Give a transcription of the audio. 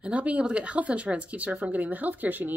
And not being able to get health insurance keeps her from getting the health care she needs.